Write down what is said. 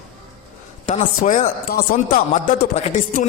తన సొంత మద్దతు ప్రకటిస్తూనే.